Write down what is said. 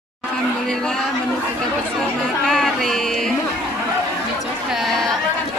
Alhamdulillah menu buka bersama kare. Ini juga.